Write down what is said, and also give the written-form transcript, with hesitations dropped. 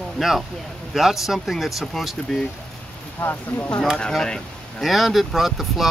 Now, that's something that's supposed to be Impossible. Not happen. And it brought the flower.